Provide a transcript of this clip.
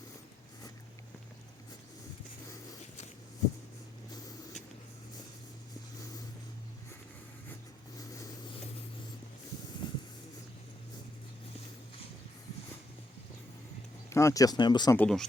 А, чесно, я би сам подумав, що